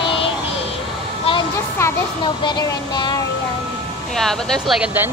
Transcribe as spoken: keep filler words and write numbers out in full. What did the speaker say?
Maybe. But I'm just sad there's no veterinarian. Yeah, but there's like a dentist.